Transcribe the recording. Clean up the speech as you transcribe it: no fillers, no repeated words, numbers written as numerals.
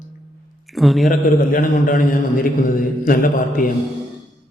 മുനീറക്കൊരു കല്യാണം കൊണ്ടാണ് ഞാൻ വന്നിരിക്കുന്നത്. നല്ല പാർട്ടിയാണ്.